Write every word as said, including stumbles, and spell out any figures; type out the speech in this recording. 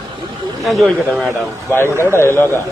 ഞാൻ ചോദിക്കട്ടെ മാഡം, ഭയങ്കര ഡയലോഗാ.